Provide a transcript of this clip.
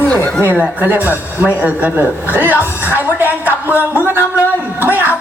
นี่แหละเขาเรียกแบบไม่เอิกกระเลิก เราไข่มดแดงกลับเมือง มึงก็นำเลย ไม่เอา